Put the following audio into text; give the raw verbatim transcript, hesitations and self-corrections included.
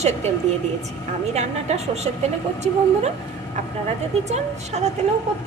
সর্ষের তেল দিয়ে দিয়েছি। আমি রান্নাটা সর্ষের তেলে করছি বন্ধুরা, আপনারা যদি চান সাদা তেলেও করতে।